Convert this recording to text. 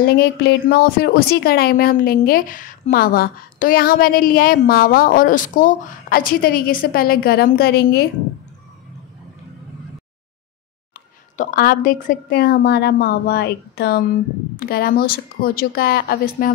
लेंगे एक प्लेट में और फिर उसी कढ़ाई में हम लेंगे मावा। तो यहाँ मैंने लिया है मावा और उसको अच्छी तरीके से पहले गरम करेंगे। तो आप देख सकते हैं हमारा मावा एकदम गरम हो चुका है। अब इसमें हम